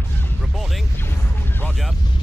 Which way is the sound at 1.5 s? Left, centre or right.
Centre.